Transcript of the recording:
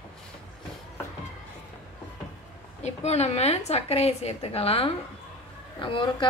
இப்போ நம்ம சர்க்கரையை சேர்த்துக்கலாம். நான் ஒரு கப்.